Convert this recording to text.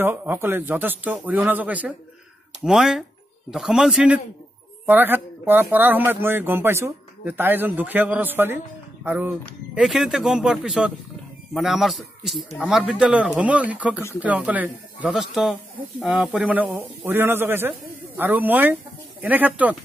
সকলে যথেষ্ট অৰিহণা যোগাইছে। মই দশমমান শ্ৰেণীত পঢ়াৰ সময়ত মই গম পাইছোঁ যে তাই এজন দুখীয়া ঘৰৰ ছোৱালী। আৰু এইখিনিতে গম পোৱাৰ পিছত মানে আমাৰ বিদ্যালয়ৰ সমূহ শিক্ষক শিক্ষয়িত্ৰীসকলে যথেষ্ট পৰিমাণে অৰিহণা যোগাইছে। আৰু মই এনে ক্ষেত্ৰত।